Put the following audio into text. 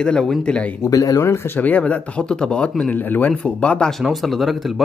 كده لونت العين، وبالالوان الخشبية بدات أحط طبقات من الألوان فوق بعض عشان أوصل لدرجة.